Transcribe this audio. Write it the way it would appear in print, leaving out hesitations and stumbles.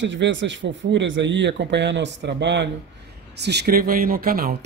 De ver essas fofuras aí, acompanhar nosso trabalho, se inscreva aí no canal.